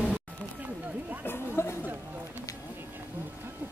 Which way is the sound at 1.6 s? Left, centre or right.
Left.